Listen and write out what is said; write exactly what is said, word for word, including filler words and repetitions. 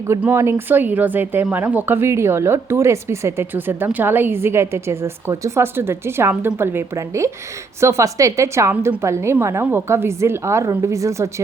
Good morning. So ఈరోజు అయితే మనం ఒక వీడియోలో టూ రెసిపీస్ అయితే చూసేద్దాం. చాలా ఈజీగా అయితే చేసేసుకోవచ్చు. ఫస్ట్ వచ్చి చామదుంపలు వేపుడు అండి. సో ఫస్ట్ అయితే చామదుంపల్ని మనం ఒక విజిల్ are రెండు విజిల్స్ వచ్చే.